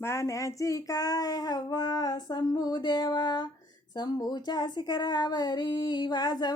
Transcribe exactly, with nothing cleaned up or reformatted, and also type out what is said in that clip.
बाण्याची काय हवा शंभू देवा, शंभूच्या शिखरावरी वाजव.